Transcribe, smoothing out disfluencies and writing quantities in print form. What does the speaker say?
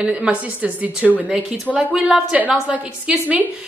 And my sisters did too, and their kids were like, we loved it. And I was like, excuse me?